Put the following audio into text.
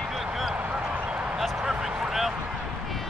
Good, good. That's perfect, Cornell.